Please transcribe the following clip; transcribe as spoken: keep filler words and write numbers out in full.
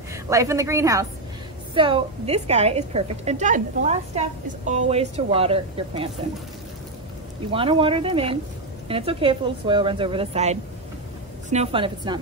Life in the greenhouse. So this guy is perfect and done. The last step is always to water your plants in. You wanna water them in, and it's okay if a little soil runs over the side. It's no fun if it's not.